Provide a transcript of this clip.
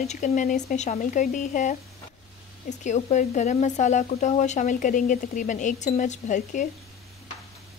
Chicken मैंने इसमें शामिल कर दी है। इसके ऊपर गरम मसाला कुटा हुआ शामिल करेंगे, तकरीबन 1 चम्मच भर के।